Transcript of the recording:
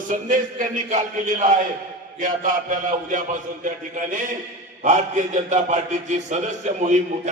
संदेश त्यांनी काल दिलेला आहे की आता आपल्याला उद्यापासून त्या ठिकाणी भारतीय जनता पार्टीची सदस्य मोहीम मोठ्या.